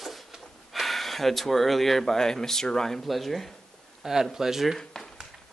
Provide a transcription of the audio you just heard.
Had a tour earlier by Mr. Ryan Pleasure. I had a pleasure.